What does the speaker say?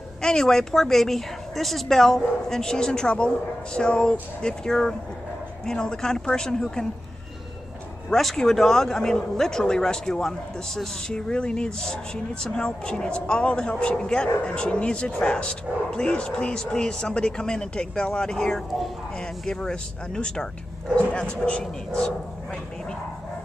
Anyway, poor baby. This is Belle, and she's in trouble. So if you're, you know, the kind of person who can rescue a dog, I mean literally rescue one. She needs some help. She needs all the help she can get, and she needs it fast. Please, please, please, somebody come in and take Belle out of here and give her a new start, because that's what she needs. Right, baby?